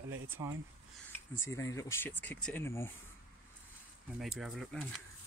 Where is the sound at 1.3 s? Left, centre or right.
Centre.